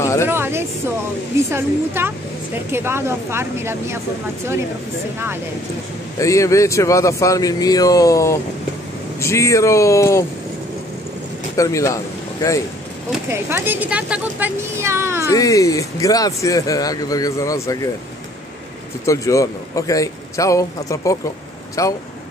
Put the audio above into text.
Però adesso vi saluta perché vado a farmi la mia formazione professionale. E io invece vado a farmi il mio giro per Milano, ok? Ok, fategli tanta compagnia! Sì, grazie, anche perché sennò sai che tutto il giorno. Ok, ciao, a tra poco. Ciao.